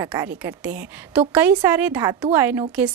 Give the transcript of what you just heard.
कार्य करते हैं। तो कई सारे धातु आयनों के